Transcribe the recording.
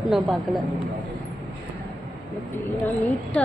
நான் பார்க்கல. க்ளீனாக நீட்டாக.